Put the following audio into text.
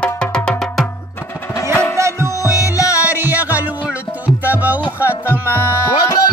یا د لوی لارې یغل وړتو ته به وختمه.